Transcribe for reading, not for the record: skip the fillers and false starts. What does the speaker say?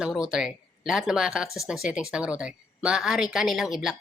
Ng router, lahat na makaka-access ng settings ng router, maaari ka nilang i-block.